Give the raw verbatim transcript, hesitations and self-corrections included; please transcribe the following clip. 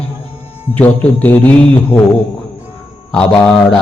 যত দেরি হোক আবার।